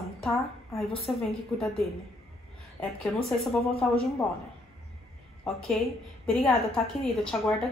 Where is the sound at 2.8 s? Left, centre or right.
Centre.